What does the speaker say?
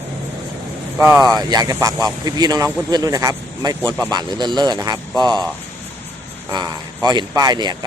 ก็อยากจะฝากบอกพี่ๆน้องๆเพื่อนๆด้วยนะครับ ไม่ควรประมาทหรือเลินเล่อนะครับ ก็ พอเห็นป้ายเนี่ย